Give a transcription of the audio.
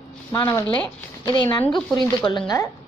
மாணவர்களே, இதை நன்கு புரிந்து கொள்ளுங்கள்.